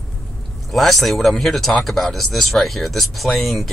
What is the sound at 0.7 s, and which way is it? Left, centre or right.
Speech, centre.